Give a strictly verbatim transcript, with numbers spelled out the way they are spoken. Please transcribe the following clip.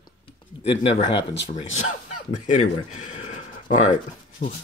It never happens for me. So anyway, all right.